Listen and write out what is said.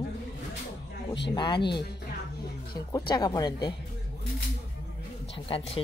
꽃이 많이 지금 꽃자가 보는데 잠깐.